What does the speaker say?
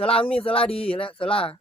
Sala mi sala di lĕ sala.